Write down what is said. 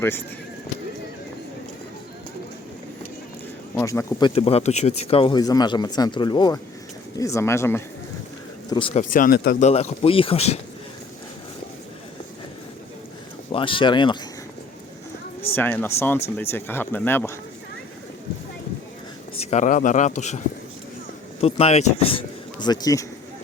Турист. Можна купити багато чого цікавого і за межами центру Львова, і за межами Трускавця, не так далеко поїхавши. Площа Ринок. Сяє на сонце, дивіться, яке гарне небо. Міська рада, ратуша. Тут навіть за ті.